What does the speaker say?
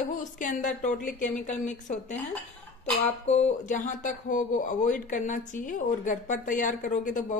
हो उसके अंदर totally chemical mix होते हैं, तो आपको जहाँ तक हो वो अवॉइड करना चाहिए और घर पर तैयार करोगे तो।